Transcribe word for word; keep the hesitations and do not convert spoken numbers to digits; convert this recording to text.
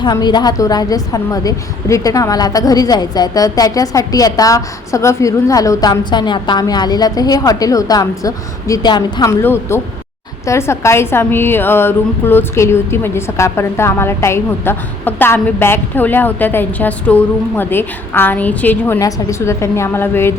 आम्ही राहतो राजस्थानमध्ये. रिटर्न आम्हाला आता घरी जायचं आहे, तर त्याच्यासाठी आता सगळं फिरून झालं होतं आमचं आणि आता आम्ही आलेला. तर हे हॉटेल होतं आमचं, जिथे आम्ही थांबलो होतो. तर सकाळीच आम्ही रूम क्लोज केली होती, म्हणजे सकाळपर्यंत आम्हाला टाईम होता. फक्त आम्ही बॅग ठेवल्या होत्या त्यांच्या स्टोर रूममध्ये आणि चेंज होण्यासाठी सुद्धा त्यांनी आम्हाला वेळ.